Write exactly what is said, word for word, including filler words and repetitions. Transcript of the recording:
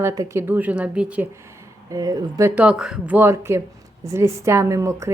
Такі дуже набиті в биток ворки з листями мокрими.